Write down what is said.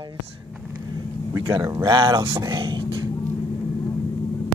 We got a rattlesnake.